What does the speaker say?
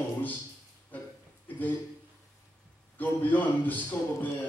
Knows that if they go beyond the scope of their